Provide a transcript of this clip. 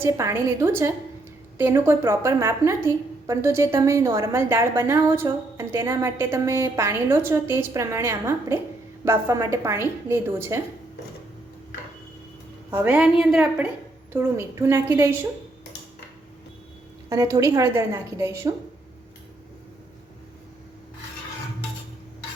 જે પાણી લીધું છે તેનું કોઈ પ્રોપર માપ નથી, પરંતુ જે તમે નોર્મલ દાળ બનાવો છો અને તેના માટે તમે પાણી લો છો તે જ પ્રમાણે આમાં આપણે બાફવા માટે પાણી લીધું છે. હવે આની અંદર આપણે થોડું મીઠું નાખી દઈશું અને થોડી હળદર નાખી દઈશું.